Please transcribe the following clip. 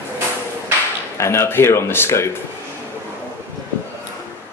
And up here on the scope,